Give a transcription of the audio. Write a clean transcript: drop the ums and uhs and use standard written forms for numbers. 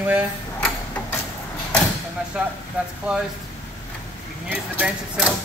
Anywhere. Turn that shut, that's closed. You can use the bench itself.